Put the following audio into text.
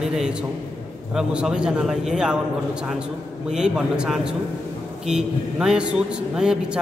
गरिरहेछौँ र म सबैजनालाई यही आह्वान गर्न चाहन्छु, म यही भन्न चाहन्छु कि नयाँ सोच, नयाँ विचार।